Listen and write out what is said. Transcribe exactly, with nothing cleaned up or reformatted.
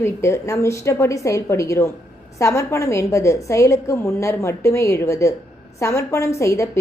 விட்டு நம் இஷ்டப்படி செயல்படுகிறோம். சமர்ப்பணம் என்பது செயலுக்கு முன்னர் மட்டுமே எழுவது. சமர்ப்பணம் செய்த.